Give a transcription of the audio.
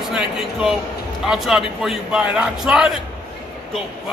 Snack King Cole. I'll try before you buy it. I tried it. Go buy.